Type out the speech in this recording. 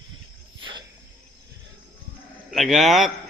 Lagat.